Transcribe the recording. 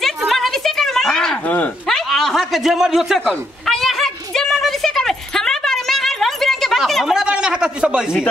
जे मन होती से करू। हां अहाँ के जे मर्जी हो से करू। आ यहाँ जे मन होती से करबै। हमरा बारे में अहाँ रंग बिरंग के बात हमरा बारे में अहाँ कथी सब बजै छी?